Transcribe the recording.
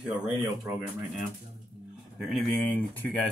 To a radio program right now. They're interviewing two guys.